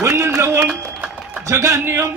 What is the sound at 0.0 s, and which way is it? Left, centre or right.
Speech, right.